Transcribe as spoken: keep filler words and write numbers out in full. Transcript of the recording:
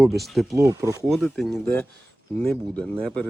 Тобі ж тепло проходити ніде не буде, не переживайте.